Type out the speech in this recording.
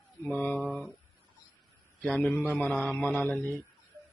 మా family member, మన అమ్మ నాన్నని.